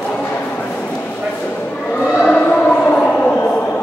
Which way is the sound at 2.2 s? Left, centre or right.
Centre.